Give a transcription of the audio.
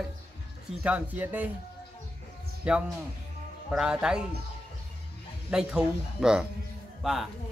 ជីធម្មជាតិនេះខ្ញុំប្រើទៅដីធូរ បាទ បាទ។